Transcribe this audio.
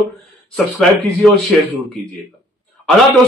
Subscribe कीजिए और share जरूर कीजिएगा। आदाब।